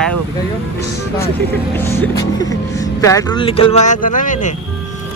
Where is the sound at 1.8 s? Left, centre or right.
Centre.